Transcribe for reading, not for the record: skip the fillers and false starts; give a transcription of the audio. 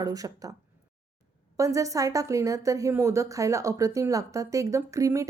वाढवू शकता. पण जर साय टाकली ना तर हे मोदक खायला अप्रतिम लागतात, ते एकदम क्रीमी.